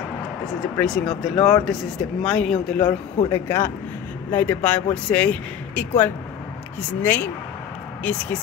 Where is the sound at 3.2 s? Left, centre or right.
Left.